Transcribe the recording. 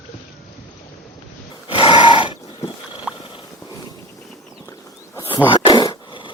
Fuck.